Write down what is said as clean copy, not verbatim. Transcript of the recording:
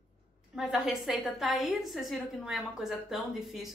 Mas a receita tá aí, vocês viram que não é uma coisa tão difícil.